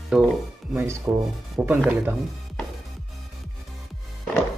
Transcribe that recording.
तो मैं इसको ओपन कर लेता हूँ।